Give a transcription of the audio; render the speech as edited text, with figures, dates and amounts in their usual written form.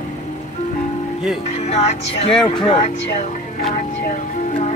Hi. Scarecrow.